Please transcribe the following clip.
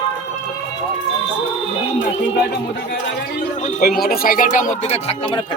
ওই মোটর সাইকেলটার মধ্যে ধাক্কা মারা।